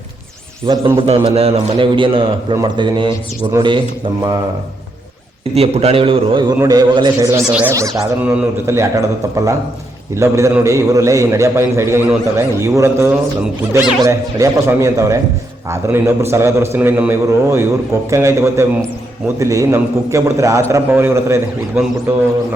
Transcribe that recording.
ಇವತ್ತು ಬಂದ್ಬಿಟ್ಟು ನಮ್ಮ ಮನೆ ವಿಡಿಯೋನ ಅಪ್ಲೋಡ್ ಮಾಡ್ತಾಯಿದ್ದೀನಿ. ಇವ್ರು ನೋಡಿ, ನಮ್ಮ ಪ್ರೀತಿಯ ಪುಟಾಣಿಗಳು ಇವರು. ಇವ್ರು ನೋಡಿ, ಹೋಗಲೇ ಸೈಡ್ಗೆ ಅಂತವ್ರೆ. ಬಟ್ ಆದ್ರೂ ನಾನು ಇವ್ರ ಜೊತೆಲಿ ಆಟ ಆಡೋದು ತಪ್ಪಲ್ಲ. ಇಲ್ಲೊಬ್ರು ಇದಾರೆ ನೋಡಿ, ಇವರು ಲೇ ನಡಿಯಪ್ಪ ಇನ್ನು ಸೈಡ್ಗೆ ನೀನು ಅಂತವ್ರೆ. ಇವರಂತೂ ನಮ್ಗೆ ಗುದ್ದೆ ಬಿಡ್ತಾರೆ, ನಡಿಯಪ್ಪ ಸ್ವಾಮಿ ಅಂತವ್ರೆ. ಆದ್ರೂ ಇನ್ನೊಬ್ರು ಸಲಗ ತೋರಿಸ್ತೀನಿ ನೋಡಿ. ನಮ್ಮ ಇವರು ಕೊಕ್ಕೆ ಹಂಗೈತೆ ಗೊತ್ತೇ ಮೂತಿಲಿ, ನಮ್ಮ ಕುಕ್ಕೆ ಬಿಡ್ತಾರೆ. ಆ ಥರ ಪವರ್ ಇವ್ರ ಹತ್ರ ಇದೆ. ಇದು ಬಂದ್ಬಿಟ್ಟು.